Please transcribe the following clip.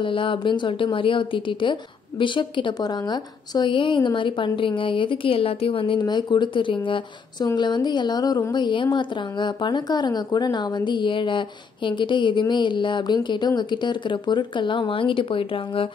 அப்படின்னு சொல்லிட்டு மரியாவை திட்டிட்டு பிஷப் கிட்ட போகிறாங்க. ஸோ ஏன் இந்த மாதிரி பண்ணுறீங்க, எதுக்கு எல்லாத்தையும் வந்து இந்த மாதிரி கொடுத்துட்றீங்க, ஸோ உங்களை வந்து எல்லாரும் ரொம்ப ஏமாத்துறாங்க, பணக்காரங்க கூட நான் வந்து ஏழை, என்கிட்ட எதுவுமே இல்லை அப்படின்னு கேட்டு உங்ககிட்ட இருக்கிற பொருட்கள்லாம் வாங்கிட்டு போயிடுறாங்க.